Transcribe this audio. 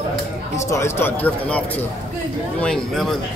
He start drifting off to you ain't never.